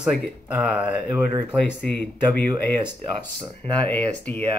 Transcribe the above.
Looks like it would replace the WAS, not ASDF.